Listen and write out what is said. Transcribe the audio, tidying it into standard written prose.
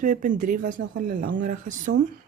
2.3 was nogal 'n langerige som.